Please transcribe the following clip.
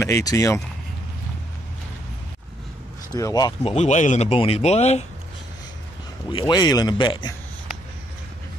The ATM. Still walking, but we way in the boonies, boy. We way in the back.